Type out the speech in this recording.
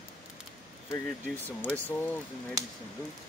Figured do some whistles and maybe some hoots.